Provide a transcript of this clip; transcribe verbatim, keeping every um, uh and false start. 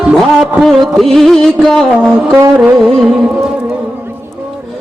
মা প্রতিজ্ঞা করে।